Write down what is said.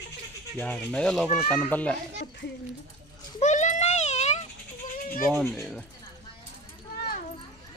యాడున్నాయో లోపల కనపడలే. బాగుంది.